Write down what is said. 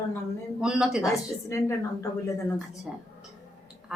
উন্নতি দাস। প্রেসিডেন্টের নামটা বলে দেন। আচ্ছা।